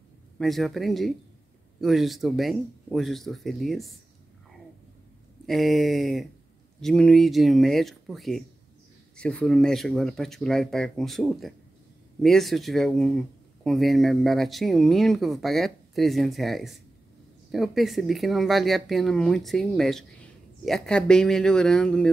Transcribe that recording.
Mas eu aprendi. Hoje eu estou bem, hoje eu estou feliz. Diminuí de ir no médico, porque se eu for no médico agora particular e pagar consulta, mesmo se eu tiver algum convênio mais baratinho, o mínimo que eu vou pagar é R$ 300. Então eu percebi que não valia a pena muito ser no médico. E acabei melhorando meu